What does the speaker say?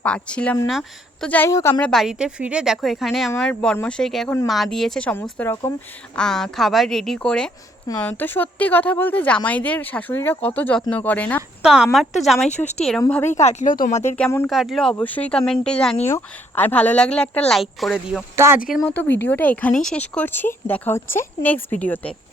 পারছিলাম না। তো যাই হোক, আমরা বাড়িতে ফিরে দেখো এখানে আমার বরমশাইকে এখন মা দিয়েছে সমস্ত রকম খাবার রেডি করে। তো সত্যি কথা বলতে জামাইদের শাশুড়িরা কত যত্ন করে না। তো আমার তো জামাই ষষ্ঠী এরমভাবেই কাটলো, তোমাদের কেমন কাটলো অবশ্যই কমেন্টে জানিও, আর ভালো লাগলে একটা লাইক করে দিও। তো আজকের মতো ভিডিওটা এখানেই শেষ করছি, দেখা হচ্ছে নেক্সট ভিডিওতে।